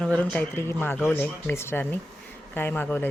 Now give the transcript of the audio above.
वरून काहीतरी मागवलं आहे मिस्टरांनी. काय मागवलं आहे?